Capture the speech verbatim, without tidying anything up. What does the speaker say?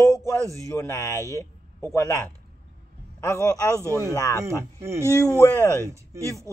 Okwaziyo naye ukwalapha Ako- azolapha i-world if.